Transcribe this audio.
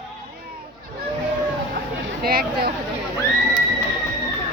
দেখ।